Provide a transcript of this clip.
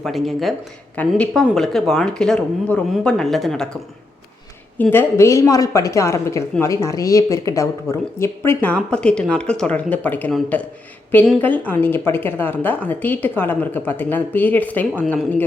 படிங்கங்க. கண்டிப்பாக உங்களுக்கு வாழ்க்கையில் ரொம்ப ரொம்ப நல்லது நடக்கும். இந்த வேல்மாறல் படிக்க ஆரம்பிக்கிறதுக்கு முன்னாடி நிறைய பேருக்கு டவுட் வரும், எப்படி 48 நாட்கள் தொடர்ந்து படிக்கணுன்ட்டு. பெண்கள் நீங்கள் படிக்கிறதா இருந்தால் அந்த தீட்டு காலம் இருக்குது பார்த்தீங்களா, அந்த பீரியட்ஸ் டைம் நீங்கள்.